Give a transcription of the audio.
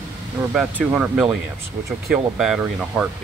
They're about 200 milliamps, which will kill a battery in a heartbeat.